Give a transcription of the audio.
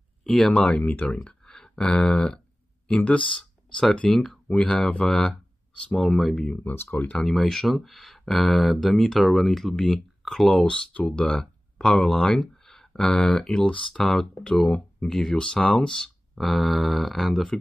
EMI metering. In this setting we have a small, maybe let's call it animation. The meter, when it will be close to the power line, it'll start to give you sounds, and the